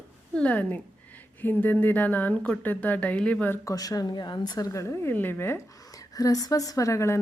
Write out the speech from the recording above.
Learning. ಹಿಂದಿನ ದಿನ ನಾನು ಕೊಟ್ಟಿದ್ದ ಡೈಲಿ ವರ್ಕ್ ಕ್ವಶನ್ಗೆ ಆನ್ಸರ್ಗಳು ಇಲ್ಲಿವೆ. ಹ್ರಸ್ವ ಸ್ವರಗಳನ್ನು.